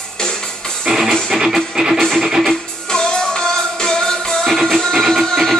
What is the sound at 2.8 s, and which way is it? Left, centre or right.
Music, centre.